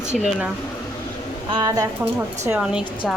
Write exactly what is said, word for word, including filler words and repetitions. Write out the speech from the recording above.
ছিল না, আর এখন হচ্ছে অনেক চাপ।